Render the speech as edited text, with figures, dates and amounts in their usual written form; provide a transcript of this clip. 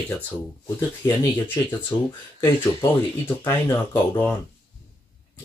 Cho chú của thức hiện này cho chơi cho chú cái chủ bao thì ít cái nó cầu đòn.